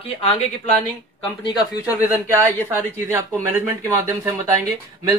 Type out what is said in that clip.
कि आगे की प्लानिंग, कंपनी का फ्यूचर विजन क्या है, ये सारी चीजें आपको मैनेजमेंट के माध्यम से हम बताएंगे।